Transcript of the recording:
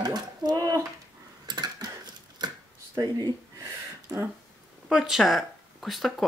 Oh, stai lì. Ah. Poi c'è questa qua.